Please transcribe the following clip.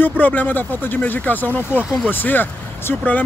Se o problema da falta de medicação não for com você, se o problema